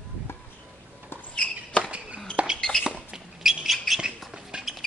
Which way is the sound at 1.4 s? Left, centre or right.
Left.